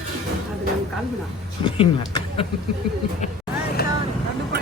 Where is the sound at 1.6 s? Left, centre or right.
Centre.